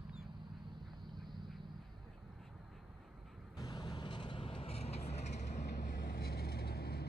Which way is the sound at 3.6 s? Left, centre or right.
Centre.